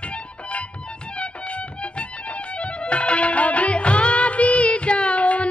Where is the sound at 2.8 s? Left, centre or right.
Left.